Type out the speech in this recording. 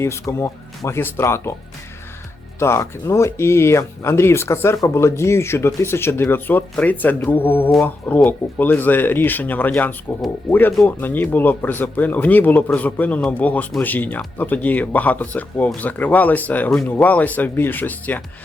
Київському магістрату. Так, ну і Андріївська церква була діючою до 1932 року, коли за рішенням радянського уряду в ній було призупинено богослужіння. Ну, тоді багато церков закривалися, руйнувалися в більшості.